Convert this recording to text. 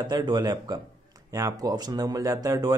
है dual app का। यहाँ आपको ऑप्शन मिल जाता है डुअल।